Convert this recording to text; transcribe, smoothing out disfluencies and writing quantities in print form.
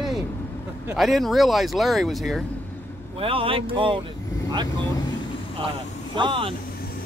I didn't realize Larry was here. Well, I called Sean.